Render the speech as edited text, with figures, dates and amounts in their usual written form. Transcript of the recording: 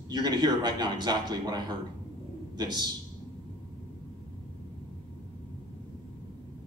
You're going to hear it right now exactly what I heard. This.